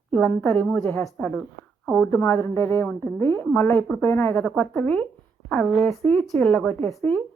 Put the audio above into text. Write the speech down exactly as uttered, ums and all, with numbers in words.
ఇవంతా రిమూవ్ చేసేస్తాడు. ఆ వుడ్ మాదిరి ఉండేదే ఉంటుంది. మళ్ళీ ఇప్పుడు పోయినాయి కదా కొత్తవి, అవి వేసి చీళ్ళ కొట్టేసి.